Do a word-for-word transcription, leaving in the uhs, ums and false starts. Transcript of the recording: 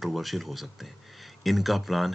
Controversial हो सकते हैं। इनका प्लान।